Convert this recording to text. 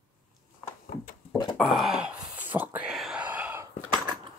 Ah, fuck.